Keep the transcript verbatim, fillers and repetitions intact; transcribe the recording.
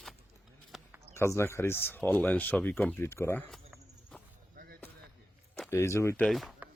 খাজনা খারিজ অনলাইন সবই কমপ্লিট করা। এই জমিটাই।